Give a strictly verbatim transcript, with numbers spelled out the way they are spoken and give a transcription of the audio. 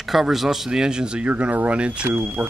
Covers most of the engines that you're gonna run into.